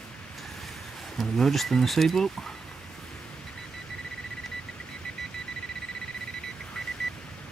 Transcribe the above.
There we go, just on the sidewall.